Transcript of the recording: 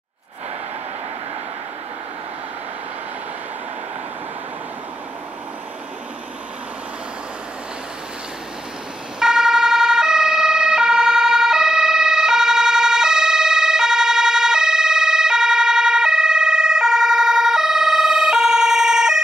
(no speech)